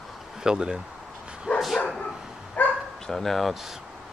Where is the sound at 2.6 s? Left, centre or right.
Left.